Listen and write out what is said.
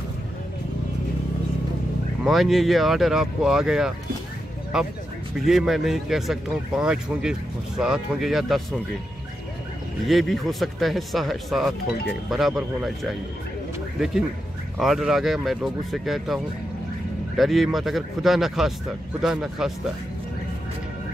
मानिए ये आर्डर आपको आ गया, अब ये मैं नहीं कह सकता हूँ 5 होंगे, 7 होंगे या 10 होंगे, ये भी हो सकता है 7 होंगे, बराबर होना चाहिए। लेकिन आर्डर आ गया, मैं लोगों से कहता हूँ डरिए मत, अगर खुदा न खास्ता, खुदा न खास्ता।